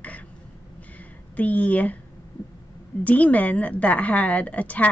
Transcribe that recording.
The demon that had